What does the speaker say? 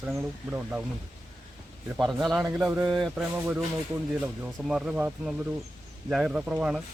പ്രശ്നങ്ങളും ഇവിടെ ഉണ്ടാകുന്നുണ്ട്. ഇത് പറഞ്ഞാലാണെങ്കിൽ അവർ എത്രയും വരുമോ നോക്കുകയും ചെയ്യില്ല. ഉദ്യോഗസ്ഥന്മാരുടെ ഭാഗത്തു നിന്നുള്ളൊരു ജാഗ്രത കുറവാണ്.